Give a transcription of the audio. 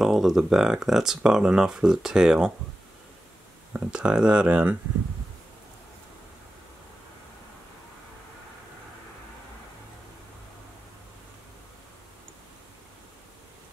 All to the back. That's about enough for the tail. I'm going to tie that in.